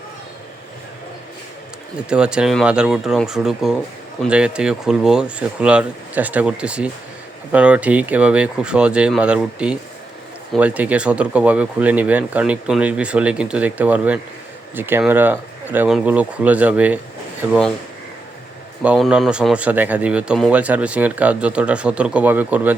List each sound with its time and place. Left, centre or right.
2.0 s speech: centre
18.8 s speech: centre